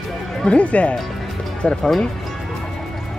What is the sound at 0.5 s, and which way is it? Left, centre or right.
Speech, left.